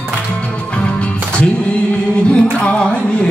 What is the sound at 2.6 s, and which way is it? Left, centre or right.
Music, centre.